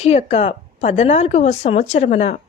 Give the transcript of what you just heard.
యొక్క 14వ సంవత్సరమున.